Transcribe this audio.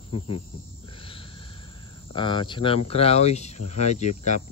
ឆ្នាំក្រោយប្រហែលជាកាប់។